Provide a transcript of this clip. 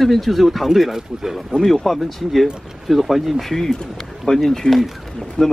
这边就是由团队来负责了。我们有划分清洁，就是环境区域，环境区域。那么。